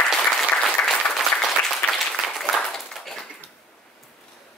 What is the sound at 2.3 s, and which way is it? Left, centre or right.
Clapping, centre.